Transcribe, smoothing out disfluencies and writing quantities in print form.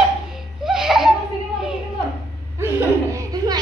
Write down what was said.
Sini, Mur, sini, Mur.